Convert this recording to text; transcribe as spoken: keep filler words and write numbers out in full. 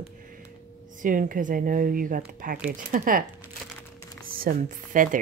soon because I know you got the package. Some feathers.